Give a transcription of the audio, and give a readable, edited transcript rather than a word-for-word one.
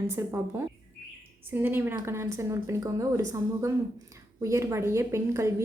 Answer பார்ப்போம். சிந்தனை வினாக்கான answer note பண்ணிக்கோங்க. ஒரு சமூகம் உயர்வடைய பெண் கல்வி.